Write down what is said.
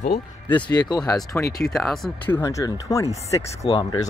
This vehicle has 22,226 kilometers.